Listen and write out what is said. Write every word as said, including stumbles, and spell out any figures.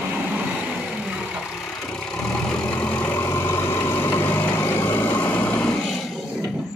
(no speech)